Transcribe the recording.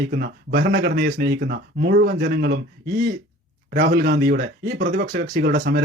സ്നേഹിക്കുന്ന, ഭരണഘടനയെ സ്നേഹിക്കുന്ന മുഴുവൻ ജനങ്ങളും ഈ രാഹുൽ ഗാന്ധിയുടെ, ഈ പ്രതിപക്ഷ കക്ഷികളുടെ സമര